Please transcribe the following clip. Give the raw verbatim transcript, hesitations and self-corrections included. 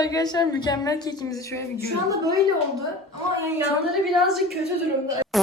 Arkadaşlar, mükemmel kekimizi şöyle bir Şu anda böyle oldu ama yani yanları birazcık kötü durumda.